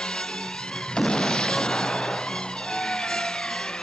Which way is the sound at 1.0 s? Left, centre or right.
Left.